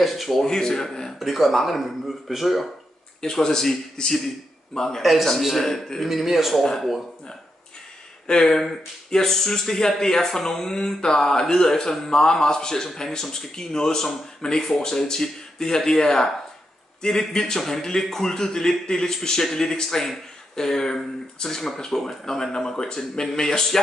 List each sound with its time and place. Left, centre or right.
0.0 s speech: centre
0.5 s speech: centre
1.2 s speech: centre
3.2 s speech: centre
6.0 s speech: centre
6.6 s speech: centre
8.4 s speech: centre